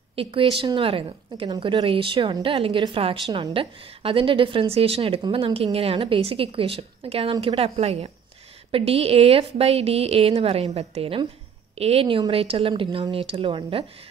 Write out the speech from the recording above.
Equation എന്ന് പറയുന്നത്. Okay, നമുക്കൊരു റേഷ്യോ ഉണ്ട് അല്ലെങ്കിൽ ഒരു ഫ്രാക്ഷൻ ഉണ്ട്, അതിന്റെ ഡിഫറൻസിയേഷൻ എടുക്കുമ്പോൾ നമുക്ക് ഇങ്ങനെയാണ് basic equation. Okay, അത് നമുക്കിവിടെ അപ്ലൈ ചെയ്യാം. ഇപ്പോൾ dAF by dA എന്ന് പറയുമ്പോഴത്തേനും എ ന്യൂമറേറ്ററിലും ഡിനോമിനേറ്ററിലും ഉണ്ട്.